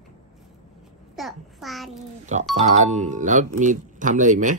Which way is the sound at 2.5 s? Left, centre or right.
Right.